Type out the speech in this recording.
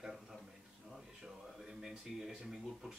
Amb ells, no? I això, evidentment, si haguéssim vingut potser.